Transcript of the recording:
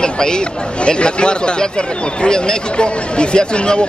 Del país. El tejido social se reconstruye en México y se hace un nuevo.